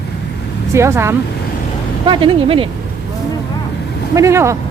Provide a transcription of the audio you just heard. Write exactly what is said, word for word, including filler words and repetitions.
เสียวสาม ป้าจะนึ่งอีกไหมเนี่ย ไม่นึ่งแล้วเหรอ?